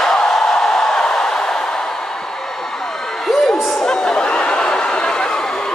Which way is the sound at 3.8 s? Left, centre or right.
Centre.